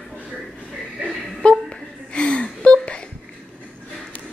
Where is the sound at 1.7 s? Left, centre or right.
Left.